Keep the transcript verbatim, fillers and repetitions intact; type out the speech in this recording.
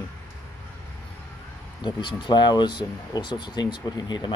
There'll be some flowers and all sorts of things put in here to make.